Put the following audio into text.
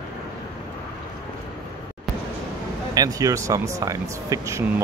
And here some science fiction.